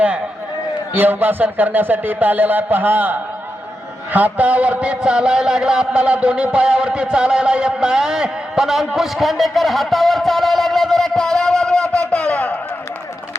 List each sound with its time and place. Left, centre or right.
0.9 s a man's voice: right; by 12.5 s centre